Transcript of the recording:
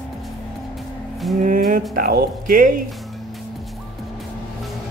Tá ok.